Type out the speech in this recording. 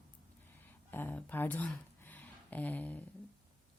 Pardon.